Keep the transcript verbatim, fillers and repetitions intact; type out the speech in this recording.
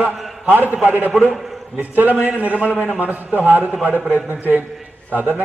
హారతి పాడేటప్పుడు నిశ్చలమైన నిర్మలమైన మనసుతో హారతి పాడే ప్రయత్నం చేయండి. సాధారణ.